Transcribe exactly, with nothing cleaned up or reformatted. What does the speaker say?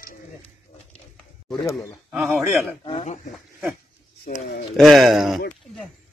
ಹೊಡಿಯಲ್ಲ. ಹಾ, ಹೊಡಿಯಲ್ಲ. ಏ.